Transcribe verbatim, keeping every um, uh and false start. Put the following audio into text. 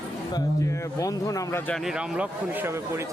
যে বন্ধন আমরা জানি রাম লক্ষ্মণ হিসাবে পরিচিত।